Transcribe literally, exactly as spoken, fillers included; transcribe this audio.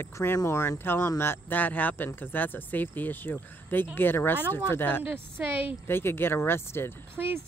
Cranmore and tell them that that happened, because that's a safety issue. They could get arrested for that. I don't want them to say, They could get arrested. Please.